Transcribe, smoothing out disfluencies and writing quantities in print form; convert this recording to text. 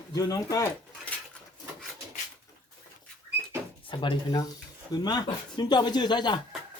อยู่หนองใต้ สบายดีพี่น้อง ขึ้นมา จุมเจ้าไปชื่อไสจ้ะ